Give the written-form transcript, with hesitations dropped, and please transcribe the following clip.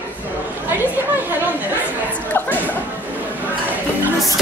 I just hit my head on this.